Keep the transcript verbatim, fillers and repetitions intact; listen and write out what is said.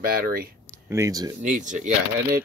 Battery Needs it. Needs it, yeah. And it.